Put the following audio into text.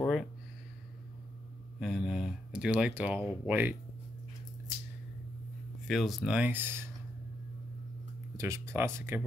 For it. And I do like the all white. Feels nice. But there's plastic everywhere.